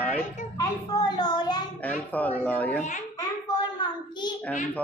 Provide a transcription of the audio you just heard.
L for lion. L for lion. M for monkey. M.